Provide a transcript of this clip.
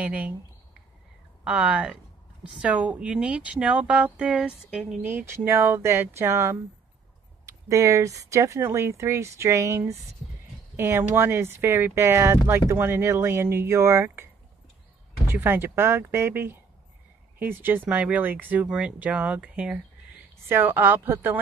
So you need to know about this, and you need to know that there's definitely three strains, and one is very bad, like the one in Italy and New York. Did you find a bug, baby? He's just my really exuberant dog here. So I'll put the